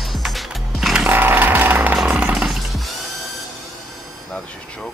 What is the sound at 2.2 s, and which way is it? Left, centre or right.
Music, centre.